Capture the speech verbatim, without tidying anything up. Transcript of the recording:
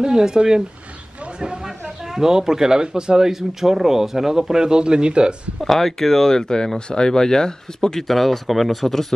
Leña, está bien. No, porque la vez pasada hice un chorro. O sea, no voy a poner dos leñitas. Ahí quedó del Tenos. Ahí va ya. Es poquito, nada, vamos a comer nosotros.